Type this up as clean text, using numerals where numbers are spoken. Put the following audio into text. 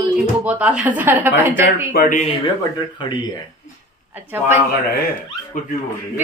इनको बहुत आलस आ रहा है, पंचर ठीक पड़ी नहीं है, पंचर खड़ी है। अच्छा, पागल है, कुछ भी बोल रही है।